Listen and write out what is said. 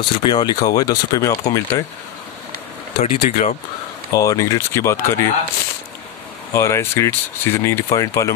10 रुपये यहाँ लिखा हुआ है, 10 रुपये में आपको मिलता है 33 ग्राम। और इंग्रेडिएंट्स की बात करिए और rice grits, seasoning, refined palm.